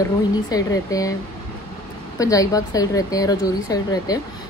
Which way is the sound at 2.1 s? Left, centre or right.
Centre.